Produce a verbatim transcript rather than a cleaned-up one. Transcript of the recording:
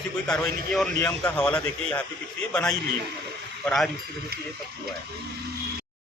कोई कार्रवाई नहीं की और नियम का हवाला देके यहाँ पे फिर से बना ही लिए उन्होंने और आज उसकी वजह से ये सब हुआ है।